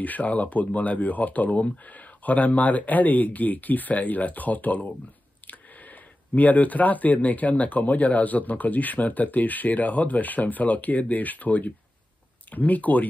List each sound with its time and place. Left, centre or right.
0.0 s speech: left